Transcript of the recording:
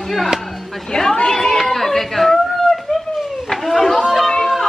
Go, go, go.